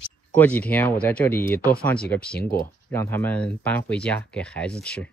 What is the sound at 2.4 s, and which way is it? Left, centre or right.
Speech, left.